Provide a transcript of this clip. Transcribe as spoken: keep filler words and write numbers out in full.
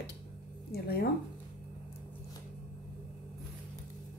يلا يا.